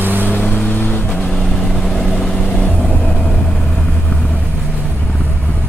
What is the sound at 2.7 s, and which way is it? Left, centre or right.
Vehicle, left.